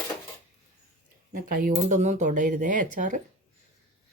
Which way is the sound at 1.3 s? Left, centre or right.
Right.